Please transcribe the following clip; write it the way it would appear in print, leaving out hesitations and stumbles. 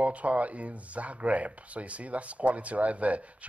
Courtois in Zagreb. So you see, that's quality right there.